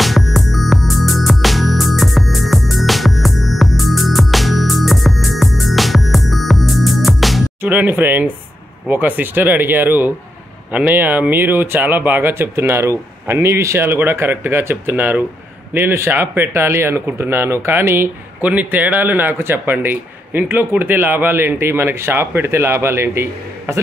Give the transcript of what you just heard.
చూడండి ఫ్రెండ్స్, ఒక సిస్టర్ అడిగారు, అన్నయ్య మీరు చాలా బాగా చెప్తున్నారు, అన్ని విషయాలు కూడా కరెక్ట్గా చెప్తున్నారు, నేను షాప్ పెట్టాలి అనుకుంటున్నాను, కానీ కొన్ని తేడాలు నాకు చెప్పండి. ఇంట్లో కుడితే లాభాలేంటి, మనకి షాప్ పెడితే లాభాలేంటి, అసలు.